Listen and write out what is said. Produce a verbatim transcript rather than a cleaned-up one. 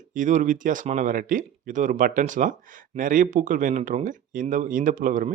இது ஒரு வித்தியாசமான வெரைட்டி. இது ஒரு பட்டன்ஸ் தான். நிறைய பூக்கள் வேணுன்றவங்க இந்த இந்த ஃப்ளவருமே.